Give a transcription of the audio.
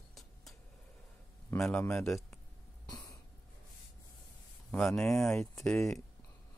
מלמדת. ואני הייתי.